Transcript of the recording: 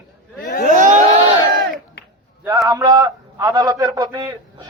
যা আমরা আদালতের প্রতি।